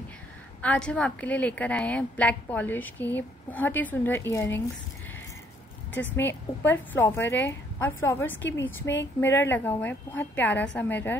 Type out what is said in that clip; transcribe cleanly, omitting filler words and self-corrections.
आज हम आपके लिए लेकर आए हैं ब्लैक पॉलिश की ये बहुत ही सुंदर इयररिंग्स, जिसमें ऊपर फ्लावर है और फ्लावर्स के बीच में एक मिरर लगा हुआ है, बहुत प्यारा सा मिरर।